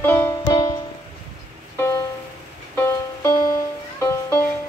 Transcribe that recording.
(no speech)